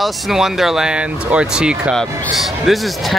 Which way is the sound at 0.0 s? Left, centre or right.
Centre.